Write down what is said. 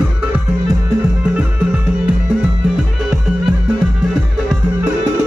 (no speech)